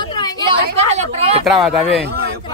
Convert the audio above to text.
Y a usted se le traba. Se traba también.